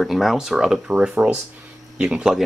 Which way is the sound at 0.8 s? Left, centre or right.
Centre.